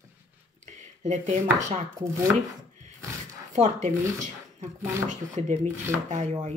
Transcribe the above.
Le tăiem așa cuburi foarte mici. Acum nu știu cât de mici le tai eu aici.